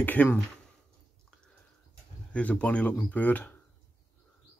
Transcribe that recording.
Like him. He's a bonny looking bird.